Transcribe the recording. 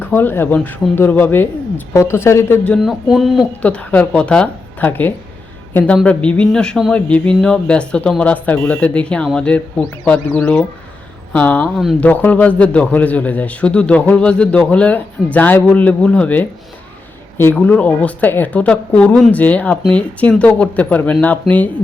এবং সুন্দরভাবে পথচারীদের জন্য উন্মুক্ত থাকার কথা থাকে, কিন্তু আমরা বিভিন্ন সময় বিভিন্ন ব্যস্ততম রাস্তাগুলোতে দেখি আমাদের ফুটপাতগুলো দখলবাজদের দখলে চলে যায়। শুধু দখলবাজদের দখলে যায় বললে ভুল হবে, এগুলোর অবস্থা এতটা করুণ যে আপনি চিন্তাও করতে পারবেন না। আপনি